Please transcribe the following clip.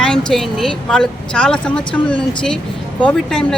న్యాయం చేయండి. వాళ్ళు చాలా సంవత్సరముల నుంచి కోవిడ్ టైంలో.